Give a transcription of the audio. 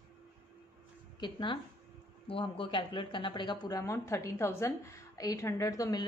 कितना वो हमको कैलकुलेट करना पड़ेगा पूरा अमाउंट। 13,800 तो मिल।